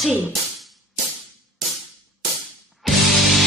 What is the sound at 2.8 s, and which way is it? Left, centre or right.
Music, centre.